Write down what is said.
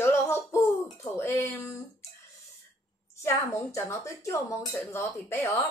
Los hauv pug thaum es 7 moos tsam no twb 9 moos sawv ntxov tim peb os.